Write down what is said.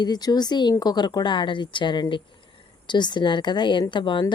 ఇది చూసి ఇంకొకరు కూడా ఆర్డర్ ఇచ్చారండి. చూస్తున్నారు కదా ఎంత బాగుందో.